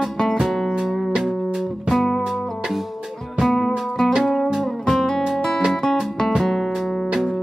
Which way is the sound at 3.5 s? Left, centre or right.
Centre.